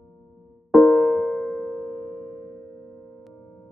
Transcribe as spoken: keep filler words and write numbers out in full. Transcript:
(no speech)